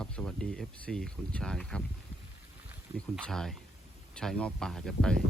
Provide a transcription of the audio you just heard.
ครับสวัสดี FC คุณชายครับ นี่คุณชาย ชายเงาะป่าจะไป